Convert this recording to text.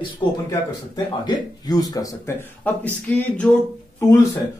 इसको अपन क्या कर सकते हैं, आगे यूज कर सकते हैं। अब इसकी जो टूल्स हैं।